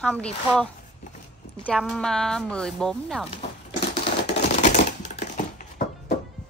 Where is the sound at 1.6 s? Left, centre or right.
Centre.